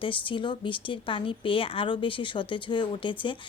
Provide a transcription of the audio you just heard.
ছিল, বৃষ্টির পানি পেয়ে আরও বেশি সতেজ হয়ে উঠেছে।